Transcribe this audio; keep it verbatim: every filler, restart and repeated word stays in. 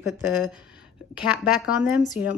Put the cap back on them so you don't